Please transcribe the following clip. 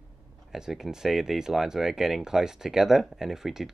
As we can see, these lines were getting close together, and if we did